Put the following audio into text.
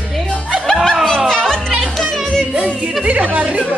El quietero más rico.